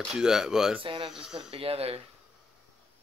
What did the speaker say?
You that, bud. Santa just put it together.